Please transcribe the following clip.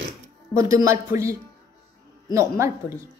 Bande de malpolis. Non, malpolis.